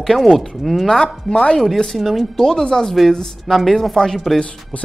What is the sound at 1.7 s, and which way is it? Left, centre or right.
Speech, centre.